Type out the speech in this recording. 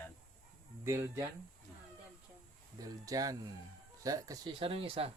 Deljan? Deljan. Deljan. Kasi saan yung isa?